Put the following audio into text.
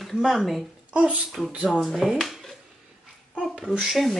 Mamy ostudzony. Opruszymy.